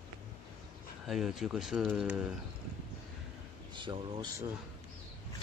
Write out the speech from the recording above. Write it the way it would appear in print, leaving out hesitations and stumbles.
还有这个是小螺丝。